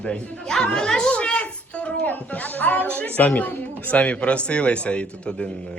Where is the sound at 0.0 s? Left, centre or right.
Centre.